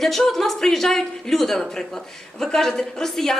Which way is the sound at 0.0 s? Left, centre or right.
Centre.